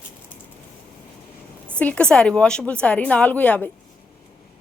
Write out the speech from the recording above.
Silk sari, washable sari, 450.